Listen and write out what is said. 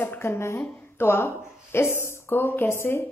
करना है तो आप इसको कैसे।